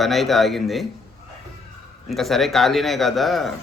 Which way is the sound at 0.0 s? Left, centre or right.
Centre.